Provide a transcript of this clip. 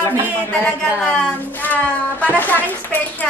Kami talagang para sa akin special.